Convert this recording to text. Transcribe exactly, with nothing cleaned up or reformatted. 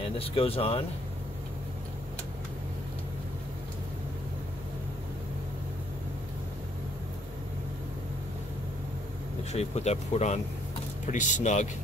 And this goes on. Make sure you put that port on pretty snug.